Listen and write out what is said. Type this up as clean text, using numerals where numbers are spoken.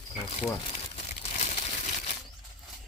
ข้าวคั่ว